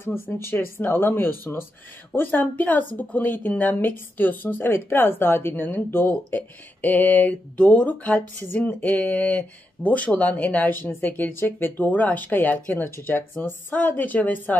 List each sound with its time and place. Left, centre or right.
0.0 s speech: left